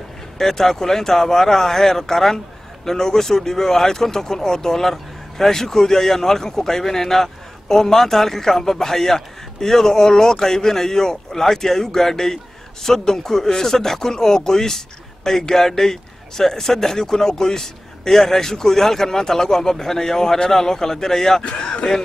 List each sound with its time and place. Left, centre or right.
0.4 s a man's voice: centre
21.5 s speech: left